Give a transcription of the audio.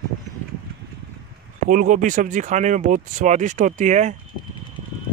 फूल गोभी सब्जी खाने में बहुत स्वादिष्ट होती है।